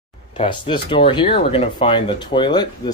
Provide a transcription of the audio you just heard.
Past this door here, we're going to find the toilet.